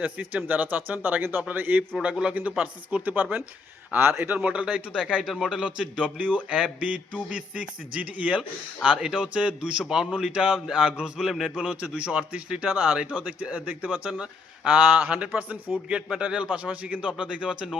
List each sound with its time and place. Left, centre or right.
0.0 s speech: right
2.0 s speech: right
2.3 s speech: right
3.9 s speech: right
4.4 s speech: right
5.3 s a man's voice: centre
5.6 s speech: right
11.3 s a man's voice: centre
11.5 s speech: right
15.9 s speech: centre